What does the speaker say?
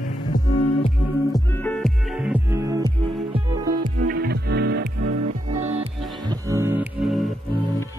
(no speech)